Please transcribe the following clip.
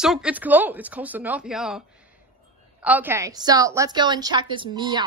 So it's close. It's close enough, yeah. Okay, so let's go and check this Meowth.